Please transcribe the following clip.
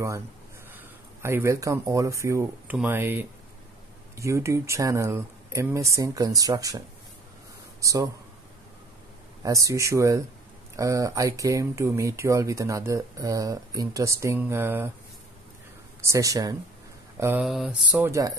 Everyone. I welcome all of you to my YouTube channel MSN Construction. So, as usual, I came to meet you all with another interesting session. So